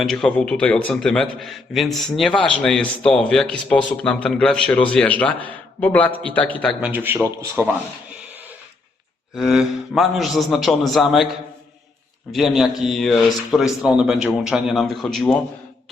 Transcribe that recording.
Będzie chował tutaj o centymetr, więc nieważne jest to, w jaki sposób nam ten glef się rozjeżdża, bo blat i tak, i tak będzie w środku schowany. Mam już zaznaczony zamek, wiem, z której strony będzie łączenie nam wychodziło.